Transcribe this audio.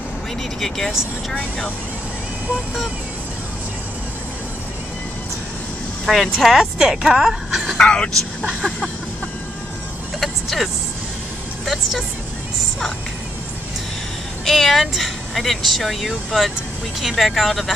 We need to get gas in the Durango. What the? Fantastic, huh? Ouch! That's just suck. And I didn't show you, but we came back out of the